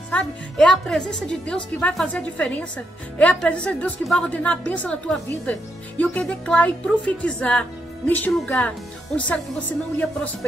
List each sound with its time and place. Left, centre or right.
0.1 s a woman's voice: centre